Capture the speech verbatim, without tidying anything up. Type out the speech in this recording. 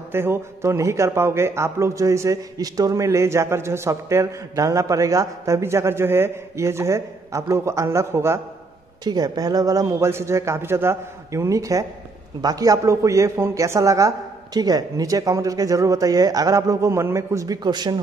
हो तो नहीं कर पाओगे। आप लोग जो है इसे स्टोर में ले जाकर जो है सॉफ्टवेयर डालना पड़ेगा, तभी जाकर जो है ये जो है आप लोगों को अनलॉक होगा, ठीक है। पहला वाला मोबाइल से जो है काफ़ी ज़्यादा यूनिक है। बाकी आप लोगों को ये फ़ोन कैसा लगा, ठीक है, नीचे कमेंट करके ज़रूर बताइए। अगर आप लोगों को मन में कुछ भी क्वेश्चन।